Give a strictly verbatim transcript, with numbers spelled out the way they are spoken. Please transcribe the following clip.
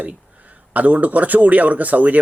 അതുകൊണ്ട് കുറച്ചുകൂടി അവർക്ക് സൗകര്യം.